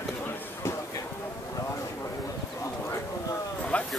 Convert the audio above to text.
I like your